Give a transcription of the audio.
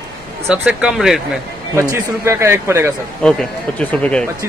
सबसे कम रेट में 25 रुपए का एक पड़ेगा सर। ओके, 25 रुपए का एक।